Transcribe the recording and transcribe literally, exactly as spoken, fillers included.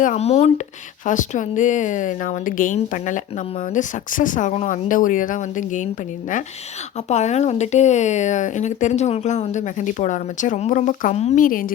Amount first வந்து நான் வந்து கெயின் பண்ணலை. நம்ம வந்து சக்ஸஸ் ஆகணும், அந்த ஒரு இதை தான் வந்து கெயின் பண்ணியிருந்தேன். அப்போ அதனால் வந்துட்டு எனக்கு தெரிஞ்சவங்களுக்குலாம் வந்து மெஹந்தி போட ஆரம்பித்தேன். ரொம்ப ரொம்ப கம்மி ரேஞ்சில்.